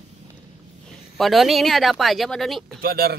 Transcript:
Pak Doni, ini ada apa aja Pak Doni? Itu ada.